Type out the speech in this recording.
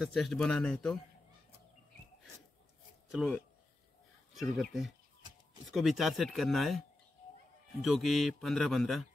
Chest बनाना है तो चलो शुरू करते हैं। इसको भी 4 सेट करना है, जो कि 15-15।